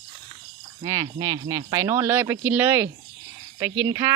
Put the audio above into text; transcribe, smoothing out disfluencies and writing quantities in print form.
แน่แน่แน่ไปโน่นเลยไปกินเลย ไปกินข้าว